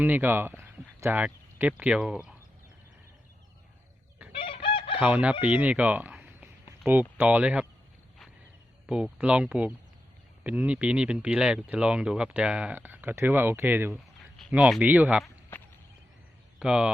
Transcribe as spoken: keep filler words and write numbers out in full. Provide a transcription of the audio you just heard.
นี่ก็จากเก็บเกี่ยว ข้าวนาปีนี่ก็ ปลูกต่อเลยครับ ปลูกลองปลูก เป็นนี่ปีนี้เป็นปีแรกจะลองดูครับแต่ก็ถือว่าโอเคดู งอกดีอยู่ครับ ก็